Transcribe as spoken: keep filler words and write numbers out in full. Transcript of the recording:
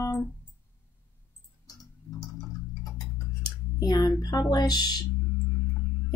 And publish.